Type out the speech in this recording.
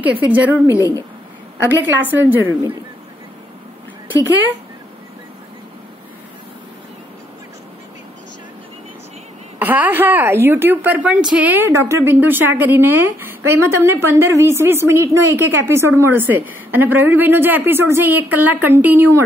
है, फिर जरूर मिलेंगे अगले क्लास में, जरूर मिलेंगे, ठीक है। હા, યુટ્યુબ પર પણ છે ડોક્ટર બિંદુ શાહ કરીને, પણ એમાં તમને 15, 20, 20 મિનિટનો એક એક એપિસોડ મળશે અને પ્રવીણભાઈનો જે એપિસોડ છે એ 1 કલાક કન્ટિન્યુ મળશે.